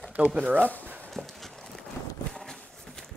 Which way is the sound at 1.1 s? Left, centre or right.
Centre.